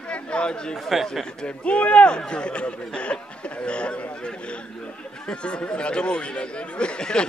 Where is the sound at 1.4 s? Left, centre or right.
Left.